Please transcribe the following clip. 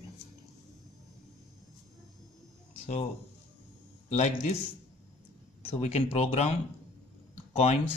So like this, so we can program coins.